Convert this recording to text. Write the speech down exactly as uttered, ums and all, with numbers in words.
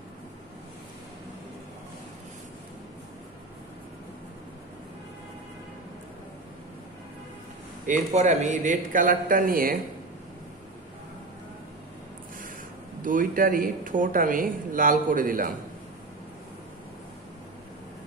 এরপর আমি রেড কালারটা নিয়ে দুইটারই ঠোঁট আমি লাল করে দিলাম।